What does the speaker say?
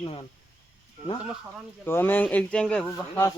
Na? To emeng ek cheng ke bu bahas.